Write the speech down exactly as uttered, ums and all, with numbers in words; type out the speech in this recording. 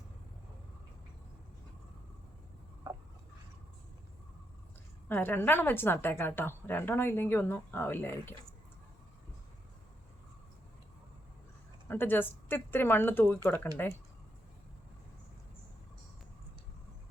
ആ രണ്ടെണ്ണം വെച്ച് നട്ടേക്കാം കേട്ടോ. രണ്ടെണ്ണം ഇല്ലെങ്കിൽ ഒന്നും ആവില്ലായിരിക്കും. എന്നിട്ട് ജസ്റ്റ് ഇത്തിരി മണ്ണ് തൂക്കി കൊടുക്കണ്ടേ.